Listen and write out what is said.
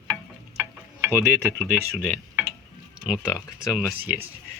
Ходити туди-сюди. Отак, це в нас є.